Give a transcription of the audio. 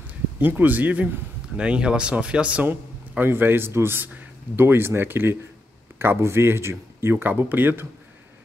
Inclusive, né, em relação à fiação, ao invés dos dois, né, aquele cabo verde e o cabo preto,